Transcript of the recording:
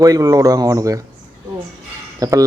கோயிலுக்குள்ளே விடுவாங்க உனக்கு. ஓ. எப்போ?